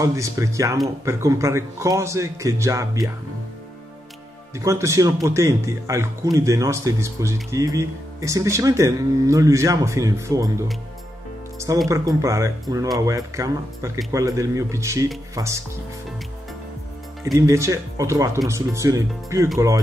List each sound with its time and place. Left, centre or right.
0.0 s speech: centre
4.6 s speech: centre
17.2 s speech: centre